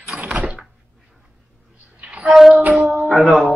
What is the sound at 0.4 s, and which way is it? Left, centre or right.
Door, right.